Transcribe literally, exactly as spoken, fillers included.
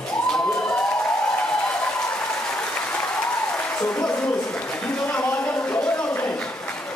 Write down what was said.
São duas músicas. Aqui na roda, não acabou não, gente.